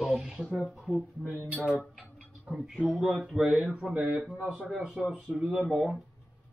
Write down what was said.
Så kan jeg putte min computer i dvale for natten, og så kan jeg så se videre i morgen.